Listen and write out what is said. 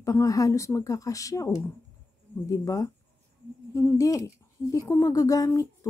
Pa nga halos magkakasya, oh. Diba? Hindi ko magagamit to.